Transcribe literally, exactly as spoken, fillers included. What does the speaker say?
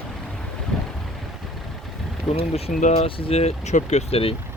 Bunun dışında size çöp göstereyim.